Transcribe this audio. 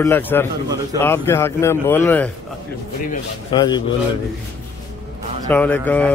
Good luck sir, आपके हक में हम बोल रहे हैं। हाँ जी, बोल रहे हैं। अस्सलाम।